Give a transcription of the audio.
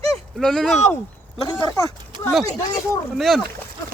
Lo, lo, lo. Wow! Laking karpa. Lo. Dinosaur! Ano yan?